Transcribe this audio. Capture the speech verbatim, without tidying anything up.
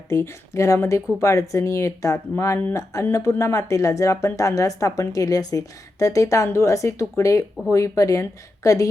घरामध्ये खूप अडचणी येतात. मग अन्न अन्नपूर्णा मातेला जर आपण तांदळात स्थापन केले असेल तर ते तांदूळ असे तुकडे होईपर्यंत कधीही.